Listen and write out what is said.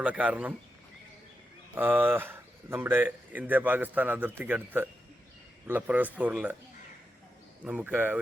കാരണം നമ്മുടെ ഇന്ത്യ പാകിസ്ഥാൻ അതിർത്തിക്കടുത്ത് ഉള്ള ഫിറോസ്പൂരിൽ നമുക്ക്